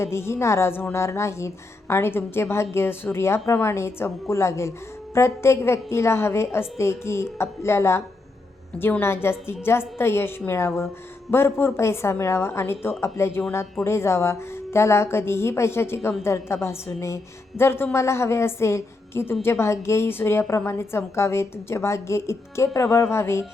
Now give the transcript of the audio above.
कधीही नाराज होणार नाहीत आणि तुमचे भाग्य सूर्याप्रमाणे चमकू लागेल. प्रत्येक व्यक्तीला हवे असते की आपल्याला जीवनात जास्तीत जास्त यश मिळावं, भरपूर पैसा मिळावा आणि तो आपल्या जीवनात पुढे जावा, त्याला कधीही पैशाची कमतरता भासू नये. जर तुम्हाला हवे असेल की तुमचे भाग्यही सूर्याप्रमाणे चमकावे, तुमचे भाग्य इतके प्रबळ व्हावे.